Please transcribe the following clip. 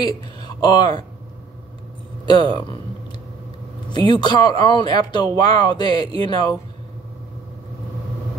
Or you caught on after a while that, you know,